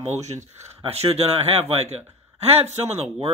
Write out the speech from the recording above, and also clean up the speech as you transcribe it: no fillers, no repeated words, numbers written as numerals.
Motions. I should have done. I had some in the works.